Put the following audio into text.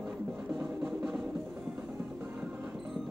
(no speech)